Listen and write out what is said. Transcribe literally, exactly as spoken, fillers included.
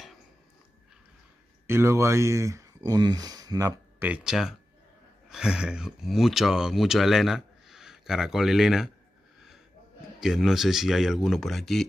Y luego hay un, una pecha, mucho, mucho Elena, caracol Elena, que no sé si hay alguno por aquí.